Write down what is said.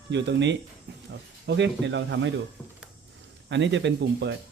อยู่ตรงนี้ โอเค เดี๋ยวลองทำให้ดู อันนี้จะเป็นปุ่มเปิด